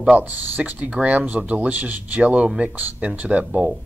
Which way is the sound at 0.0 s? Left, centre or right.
Right.